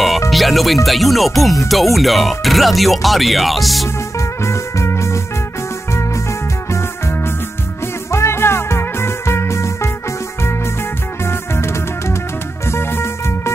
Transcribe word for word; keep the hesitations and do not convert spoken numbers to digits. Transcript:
La noventa y uno punto uno, Radio Arias.